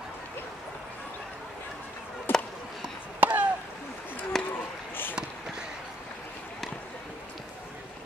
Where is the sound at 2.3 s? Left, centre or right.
Left.